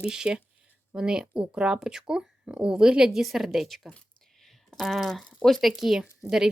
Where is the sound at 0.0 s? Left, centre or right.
Centre.